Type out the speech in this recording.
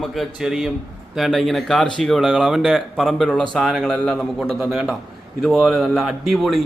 നമുക്ക് ചെറിയും വേണ്ട ഇങ്ങനെ കാർഷിക വിളകൾ, അവന്റെ പറമ്പിലുള്ള സാധനങ്ങളെല്ലാം നമുക്ക് കൊണ്ട് തന്നെ കണ്ടോ. ഇതുപോലെ നല്ല അടിപൊളി.